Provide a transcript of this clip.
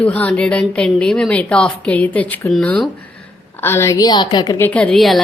200 అంటే అండి. మేమైతే హాఫ్ కేజీ తెచ్చుకున్నాం. అలాగే ఆకాకరకాయ కర్రీ ఎలా